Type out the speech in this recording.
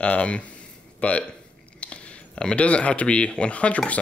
But it doesn't have to be 100%